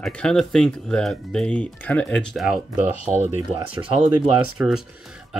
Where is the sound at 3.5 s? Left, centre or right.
Right.